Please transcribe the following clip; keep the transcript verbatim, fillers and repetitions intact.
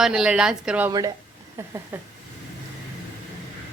એટલે ડાન્સ કરવા મળે.